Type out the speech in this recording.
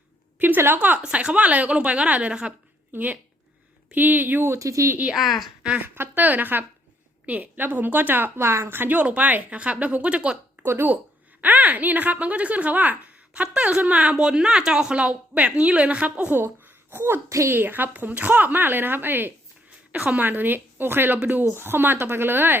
พิมพ์เสร็จแล้วก็ใส่คำว่าอะไรก็ลงไปก็ได้เลยนะครับ อย่างเงี้ย putter อ่ะ putter นะครับ นี่ แล้วผมก็จะวางคันโยกลงไปนะครับ แล้วผมก็จะกดกดดู นี่นะครับ มันก็จะขึ้นคำว่า putter ขึ้นมาบนหน้าจอของเราแบบนี้เลยนะครับ โอ้โห โคตรเท่ครับ ผมชอบมากเลยนะครับ ไอ้ command ตัวนี้ โอเค เราไปดู command ต่อไปกันเลย